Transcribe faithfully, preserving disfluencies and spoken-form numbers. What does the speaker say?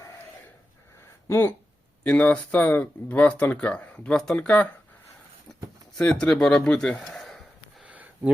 Ну, і на два станка. Два станка. Це треба робити.